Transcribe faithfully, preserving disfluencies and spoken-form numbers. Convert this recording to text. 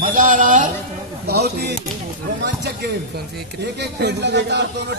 मजा आ रहा है, बहुत ही रोमांचक गेम। एक एक पॉइंट लगातार दोनों।